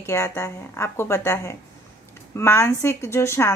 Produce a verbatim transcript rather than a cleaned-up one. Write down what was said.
आता है, आपको पता है। मानसिक जो शांति।